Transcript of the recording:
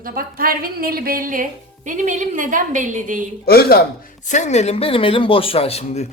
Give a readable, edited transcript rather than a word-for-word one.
Bak Pervin'in eli belli. Benim elim neden belli değil? Özlem, senin elin benim elim boş ver şimdi.